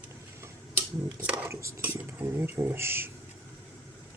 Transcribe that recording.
Ну, так просто не поміряєш.